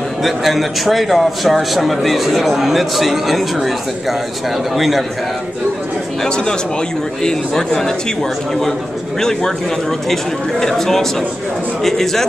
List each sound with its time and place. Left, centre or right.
0.2 s a man's voice: centre
4.7 s a man's voice: centre
6.2 s a man's voice: centre
10.6 s a man's voice: centre